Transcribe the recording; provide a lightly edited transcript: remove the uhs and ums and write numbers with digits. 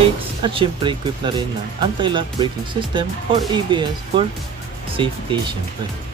Brakes at syempre equipped na rin ng anti-lock braking system or ABS for safety syempre.